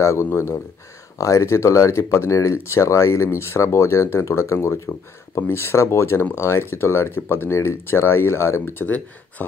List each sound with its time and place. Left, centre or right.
0.0 s speech: left